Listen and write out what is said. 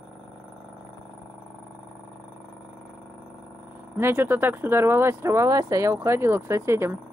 Она что-то так сюда рвалась, рвалась, а я уходила к соседям.